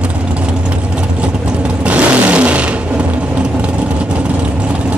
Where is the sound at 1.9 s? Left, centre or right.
Right.